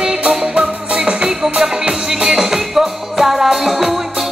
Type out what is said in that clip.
Quando sei fico capisci che dico, sarà di cui.